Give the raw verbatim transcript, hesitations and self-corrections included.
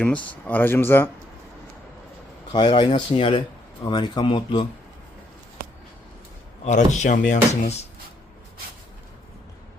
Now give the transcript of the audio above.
Aracımıza kayra ayna sinyali, Amerikan modlu. Araç içi ambiyansımız.